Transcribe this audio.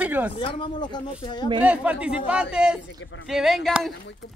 Ya armamos los canopes allá. Tres participantes que vengan.